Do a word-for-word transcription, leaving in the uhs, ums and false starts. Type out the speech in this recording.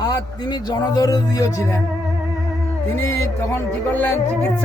আর তিনি জনদরদীয় ছিলেন। তিনি তখন কি করলেন, চিকিৎসা।